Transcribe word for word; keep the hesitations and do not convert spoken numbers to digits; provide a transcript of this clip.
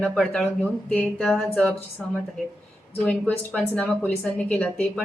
पडताळून घेऊन ते त्या जबाबाशी सहमत आहेत. जो इन्क्वेस्ट पंचनामा पोलिसांनी केला ते पण.